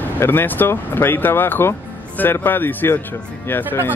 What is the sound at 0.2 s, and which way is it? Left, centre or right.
Speech, left.